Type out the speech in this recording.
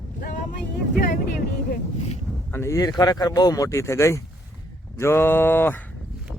દવામાં ઈર જો એવડી એવડી છે. અને ઈર ખરેખર બહુ મોટી થઈ ગઈ જો.